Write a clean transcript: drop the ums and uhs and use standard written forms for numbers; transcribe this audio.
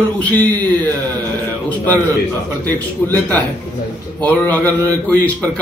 उस पर प्रत्येक स्कूल लेता है और अगर कोई इस प्रकार।